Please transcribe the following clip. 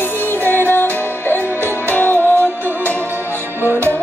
的人颠颠倒倒，无人。